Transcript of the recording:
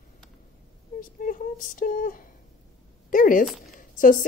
Where's my Hofsta? There it is. So